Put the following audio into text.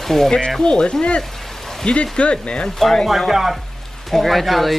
Cool, man. It's cool, isn't it? You did good, man. Oh my God. Oh my God.